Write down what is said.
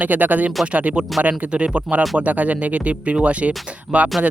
অনেকে দেখা যায় ইম্পোস্টার রিপোর্ট মারেন, কিন্তু রিপোর্ট মারার পর দেখা যায় নেগেটিভ রিভিউ আসে বা আপনাদের।